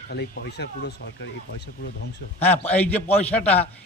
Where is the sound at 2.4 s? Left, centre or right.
Centre.